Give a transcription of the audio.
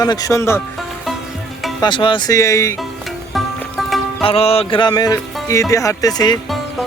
অনেক সুন্দর। পাশাপাশি এই আরো গ্রামের দিয়ে হাঁটতেছি।